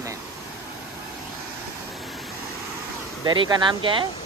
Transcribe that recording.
दरी का नाम क्या है?